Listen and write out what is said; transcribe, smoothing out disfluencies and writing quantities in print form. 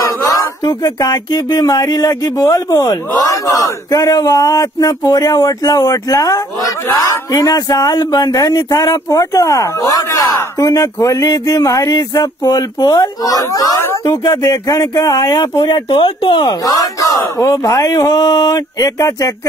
गोल। तू के काकी बीमारी लगी बोल बोल। बोल बोल। कर वात न पोरिया ओटला ओटला। ओटला। इना साल बंधन थारा पोटला। पोटला। तू न खोली दी मारी सब पोल पोल। पोल पोल। तू का देखण का आया पोरिया टोल टोल। Toll toll. ओ भाई होन, एका चक्कर।